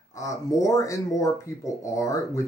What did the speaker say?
More and more people are, which